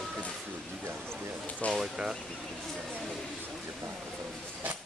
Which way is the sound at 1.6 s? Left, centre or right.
Left.